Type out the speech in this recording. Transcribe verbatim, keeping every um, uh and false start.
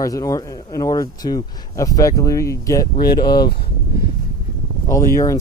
In, or, in order to effectively get rid of all the urine.